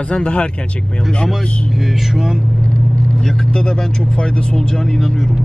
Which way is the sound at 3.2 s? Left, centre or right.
Left.